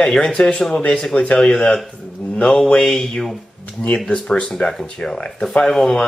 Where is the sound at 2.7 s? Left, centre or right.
Left.